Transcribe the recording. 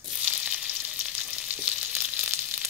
(no speech)